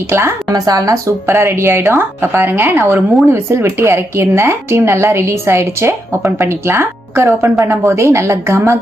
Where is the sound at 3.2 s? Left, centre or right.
Right.